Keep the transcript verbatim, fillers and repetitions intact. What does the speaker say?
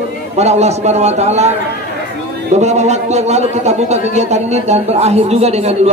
Kepada Allah Subhanahu wa taala. Beberapa waktu yang lalu kita buka kegiatan ini dan berakhir juga dengan luar.